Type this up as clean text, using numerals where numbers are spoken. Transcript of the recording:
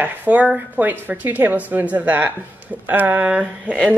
4 points for 2 tablespoons of that. And